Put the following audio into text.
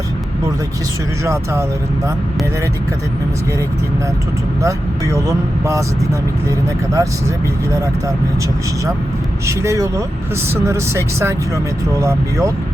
Buradaki sürücü hatalarından, nelere dikkat etmemiz gerektiğinden tutun da bu yolun bazı dinamiklerine kadar size bilgiler aktarmaya çalışacağım. Şile yolu hız sınırı 80 km olan bir yol.